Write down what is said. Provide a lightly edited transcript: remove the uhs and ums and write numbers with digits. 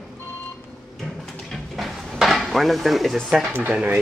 One of them is a second generation.